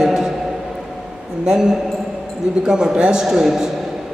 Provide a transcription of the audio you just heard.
And then we become attached to it.